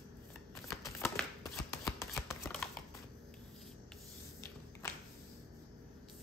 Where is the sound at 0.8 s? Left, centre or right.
Centre.